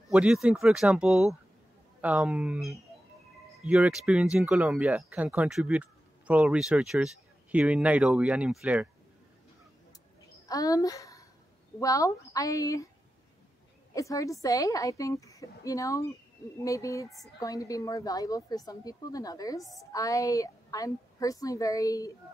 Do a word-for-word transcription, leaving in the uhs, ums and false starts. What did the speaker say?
What do you think, for example, um, your experience in Colombia can contribute for researchers here in Nairobi and in FLAIR? Um, well, I, it's hard to say. I think, you know, maybe it's going to be more valuable for some people than others. I, I'm personally very